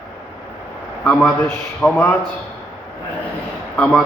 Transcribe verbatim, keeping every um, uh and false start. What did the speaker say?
আমাদের সমাজ, আমাদের।